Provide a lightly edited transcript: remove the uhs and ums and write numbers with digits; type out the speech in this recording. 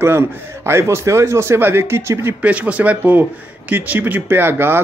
Aí você vai ver que tipo de peixe que você vai pôr, que tipo de pH,